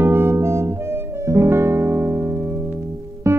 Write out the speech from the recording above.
(no speech)